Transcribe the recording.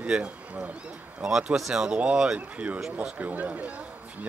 Voilà. Alors un toit, c'est un droit, et puis je pense qu'on va finir.